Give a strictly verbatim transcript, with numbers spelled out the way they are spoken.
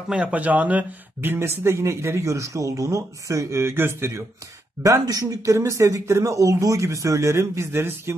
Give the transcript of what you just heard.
Yapacağını bilmesi de yine ileri görüşlü olduğunu gösteriyor. Ben düşündüklerimi sevdiklerime olduğu gibi söylerim. Biz deriz ki.